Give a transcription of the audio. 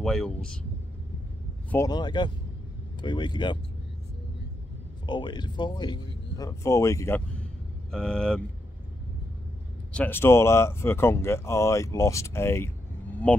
Wales fortnight ago, 3 weeks ago, 4 weeks, is it 4 weeks? 4 weeks ago. Set a stall out for a conger. I lost a